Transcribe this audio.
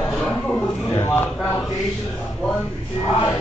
Foundations 1 to 2.